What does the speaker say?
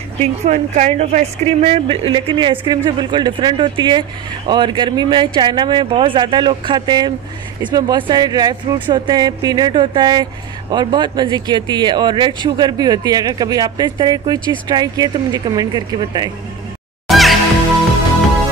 Pink fern kind of ice cream है, लेकिन ये आइसक्रीम से बिल्कुल डिफरेंट होती है और गर्मी में चाइना में बहुत ज़्यादा लोग खाते हैं। इसमें बहुत सारे ड्राई फ्रूट्स होते हैं, पीनट होता है और बहुत मज़े की होती है और रेड शुगर भी होती है। अगर कभी आपने इस तरह कोई चीज़ ट्राई की है तो मुझे कमेंट करके बताएं।